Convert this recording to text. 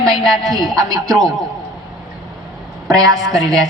મહિનાથી આ મિત્રો પ્રયાસ કરી રહ્યા.